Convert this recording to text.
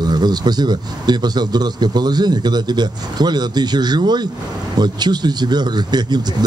Спасибо, ты меня поставил в дурацкое положение, когда тебя хвалят, а ты еще живой, вот, чувствую себя уже каким-то.